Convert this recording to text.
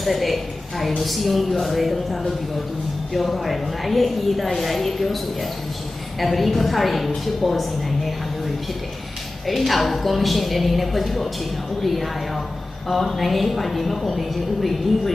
သက်တဲ့ဟာတွေကိုစည်းရုံးပြီးတော့အလွဲသုံးစားလုပ်ပြီးတော့သူပြောသွားတယ်ပေါ့နော်။အဲ့ဒီအရေးသားတွေအဲ့ဒီပြောဆိုရဆိုလို့ရှိရင်ပဋိပက္ခတွေကိုဖြစ်ပေါ်စေနိုင်တဲ့ဟာမျိုးတွေဖြစ်တယ်။အဲ့ဒီဟာကို commission အနေနဲ့ဖွဲ့စည်းပုံအခြေခံဥပဒေရရောနိုင်ငံရေးပါတီမှတ်ပုံတင်ခြင်းဥပဒေနည်းဥပဒေ။